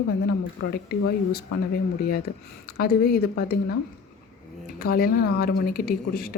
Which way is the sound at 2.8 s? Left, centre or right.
Left.